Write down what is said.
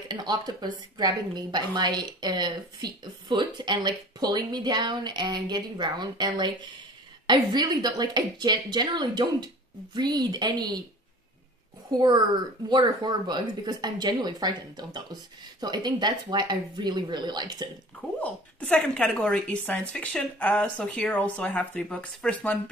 An octopus grabbing me by my foot and like pulling me down and getting round, and like I really don't like, I generally don't read any water horror books because I'm genuinely frightened of those. So I think that's why I really, really liked it. Cool. The second category is science fiction. So here also I have three books. First one